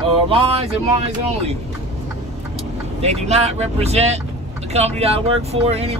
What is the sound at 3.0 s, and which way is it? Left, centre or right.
Speech, centre.